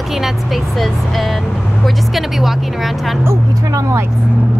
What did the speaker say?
Looking at spaces, and we're just going to be walking around town. Oh, he turned on the lights.